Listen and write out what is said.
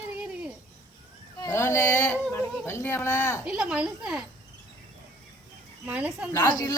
இருக்கு. பரவாயில்ல, பள்ளி அவள. இல்ல, மனுஷன் மனுஷன். பிளாஸ்டிக்.